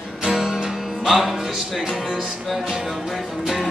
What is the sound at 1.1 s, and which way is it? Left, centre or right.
Music, centre.